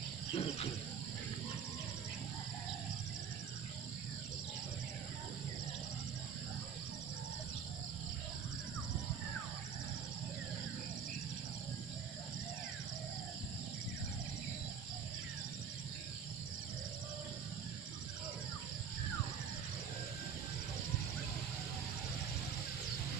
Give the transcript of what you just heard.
(no speech)